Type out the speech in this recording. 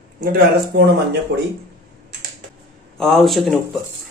എന്നിട്ട് അര സ്പൂണ് മഞ്ഞൾപ്പൊടി, ആവശ്യത്തിന് ഉപ്പ്.